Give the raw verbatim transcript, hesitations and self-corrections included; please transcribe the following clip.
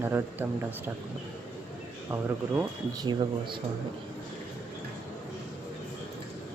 Narottam Das Thakur. ಅವರ ಗುರು ಜೀವ ಗೋಸ್ವಾಮಿ.